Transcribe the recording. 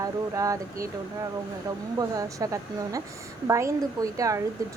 அரோரா அதை கேட்டோன்னே அவங்க ரொம்ப ஹர்ஷாக கத்துனோன்னே பயந்து போயிட்டு அழுதுட்டு.